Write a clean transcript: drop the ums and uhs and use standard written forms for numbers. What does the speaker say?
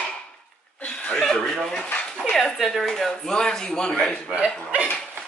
Are these Doritos? Yes, they're Doritos. We only have to eat one, right? Yeah.